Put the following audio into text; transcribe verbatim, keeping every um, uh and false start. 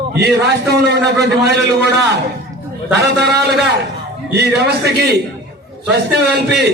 ఈ రాష్ట్రంలో ఉన్నటువంటి మహిళలు కూడా తరతరాలుగా ఈ వ్యవస్థకి స్వస్తి కలిపి.